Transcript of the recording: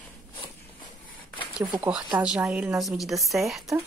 Que eu vou cortar já ele nas medidas certas.